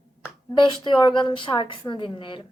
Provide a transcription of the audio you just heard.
Beş Duyu Organım şarkısını dinleyelim.